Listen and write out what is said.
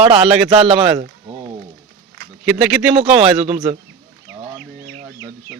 वाडा हल्ला की चालला म्हणायचं. हो. इथनं किती मुक्काम व्हायचं तुमचं? आम्ही 8-10 दिवसाला.